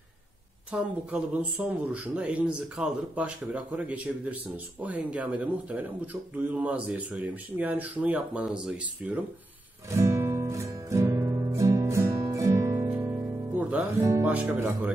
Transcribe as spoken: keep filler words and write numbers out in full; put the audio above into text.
Tam bu kalıbın son vuruşunda elinizi kaldırıp başka bir akora geçebilirsiniz. O hengamede muhtemelen bu çok duyulmaz diye söylemiştim. Yani şunu yapmanızı istiyorum. Burada başka bir akora